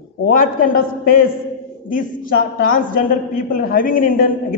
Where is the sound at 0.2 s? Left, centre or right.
Left.